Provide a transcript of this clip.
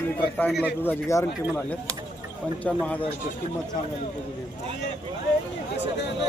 Litre टाईमला दुधाची guarantee म्हणाले. 95,000 रुपये किंमत सांगायला, बघू दे.